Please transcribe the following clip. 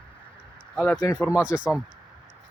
Ale te informacje są.